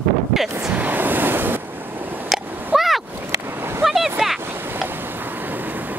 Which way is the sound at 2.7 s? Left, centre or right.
Centre.